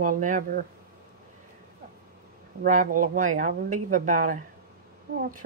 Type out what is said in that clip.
Will never ravel away. I will leave about a